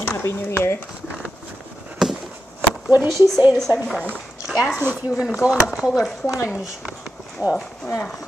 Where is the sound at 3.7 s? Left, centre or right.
Right.